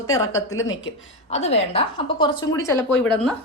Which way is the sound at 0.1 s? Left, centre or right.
Centre.